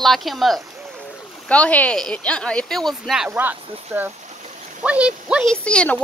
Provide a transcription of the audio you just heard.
Lock him up. Go ahead. If it was not rocks and stuff. What he see in the